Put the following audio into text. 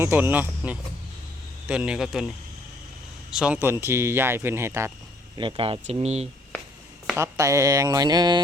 ต้นเนาะ นี่ ต้นนี้กับต้นนี้ สองต้นที่ยายเพิ่นให้ตัด แล้วก็จะมีตัดแต่งหน่อยหนึ่